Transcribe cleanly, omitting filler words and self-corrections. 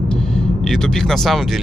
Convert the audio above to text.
И тупик на самом деле.